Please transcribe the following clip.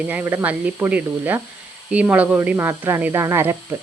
ഞാൻ ഇവിടെ മല്ലിപ്പൊടി ഇടൂല, ഈ മുളക് പൊടി മാത്രമാണ്. ഇതാണ് അരപ്പ്.